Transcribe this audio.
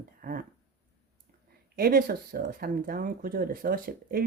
에베소서 3장 9절에서